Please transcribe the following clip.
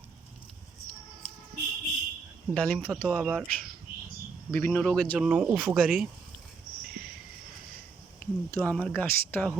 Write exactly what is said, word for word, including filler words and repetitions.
ডালিম পাতাও আবার বিভিন্ন রোগের জন্য উপকারী, কিন্তু আমার গাছটা।